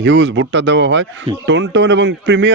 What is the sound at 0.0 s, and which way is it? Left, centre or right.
A man's voice, right.